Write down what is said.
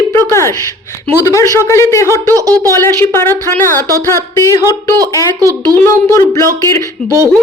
প্রকাশ। বুধবার সকালে তেহট্ট ও পলাশীপাড়া থানা তথা তেহট্ট ১ ও ২ নম্বর ব্লকের বহু